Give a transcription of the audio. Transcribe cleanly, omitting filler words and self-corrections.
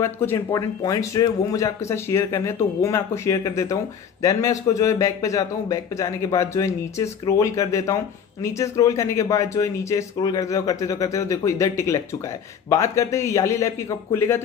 बाद कुछ important points जो है वो मुझे आपके साथ शेयर करने हैं, तो वो मैं आपको शेयर कर देता हूँ। Then मैं इसको जो है बैक पे जाता हूँ। बैक पे जाने के बाद जो है नीचे स्क्रॉल कर देता हूँ। नीचे स्क्रॉल करने के बाद जो है नीचे स्क्रॉल करते जाओ करते जाओ करते जाओ, देखो इधर टिक लग चुका है। बात करते हैं याली लैब की कब खुलेगा, तो।